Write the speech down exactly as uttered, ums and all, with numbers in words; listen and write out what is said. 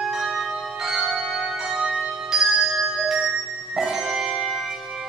(no speech)